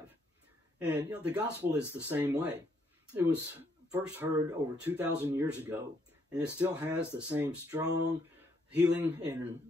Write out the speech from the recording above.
And you know, the gospel is the same way. It was first heard over 2,000 years ago, and it still has the same strong healing and